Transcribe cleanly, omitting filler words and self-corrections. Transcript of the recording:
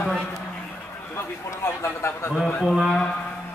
Pola.